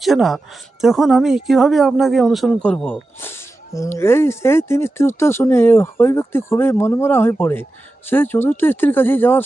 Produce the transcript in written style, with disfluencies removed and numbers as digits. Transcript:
না, তখন আমি কীভাবে আপনাকে অনুসরণ করব? এই তিন স্ত্রীর উত্তর শুনে ওই ব্যক্তি খুবই মনমরা হয়ে পড়ে। সে চতুর্থ স্ত্রীর কাছে যাওয়ার।